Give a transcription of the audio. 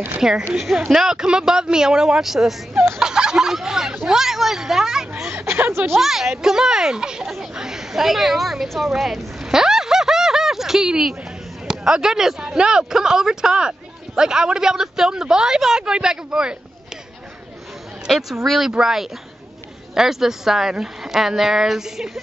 Here. No, come above me. I want to watch this. What was that? That's what she said. Come on. Look at my arm. It's all red. It's Katie. Oh, goodness. No, come over top. Like, I want to be able to film the volleyball going back and forth. It's really bright. There's the sun, and there's